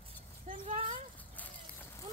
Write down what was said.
Semra.